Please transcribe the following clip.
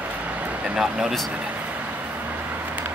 and not notice it.